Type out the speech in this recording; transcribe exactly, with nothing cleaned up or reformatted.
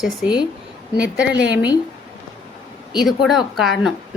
వచ్చేసి నిద్రలేమి, ఇది కూడా ఒక కారణం.